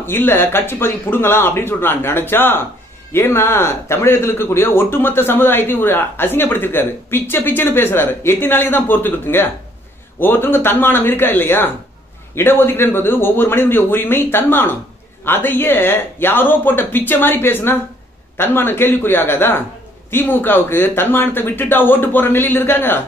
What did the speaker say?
இல்ல கட்சி பதவி புடுங்கலாம் அப்படின்னு சொல்லிட்டு நான் நினைச்சா, ஏன்னா தமிழகத்தில் இருக்கக்கூடிய ஒட்டுமொத்த சமுதாயத்தையும் ஒரு அசிங்கப்படுத்திருக்காரு. பிச்சை பிச்சைன்னு பேசுறாரு. எத்தனை நாளைக்கு தான் பொறுத்துக்கிட்டுங்க? ஒவ்வொருத்தருக்கும் தன்மானம் இருக்கா இல்லையா? இடஒதுக்கீடு என்பது ஒவ்வொரு மனிதனுடைய உரிமை, தன்மானம். அதையே யாரோ போட்ட பிச்சை மாதிரி பேசுனா தன்மானம் கேள்விக்குறியாகாதா? திமுகவுக்கு தன்மானத்தை விட்டுட்டா ஓட்டு போற நிலையில் இருக்காங்க.